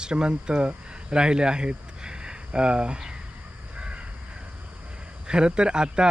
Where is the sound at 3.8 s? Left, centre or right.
Right.